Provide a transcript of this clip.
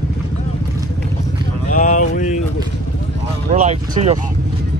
We're like to your.